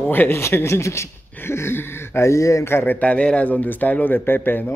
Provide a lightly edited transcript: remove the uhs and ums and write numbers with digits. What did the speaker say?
Güey. Ahí en Jarretaderas, donde está lo de Pepe, ¿no?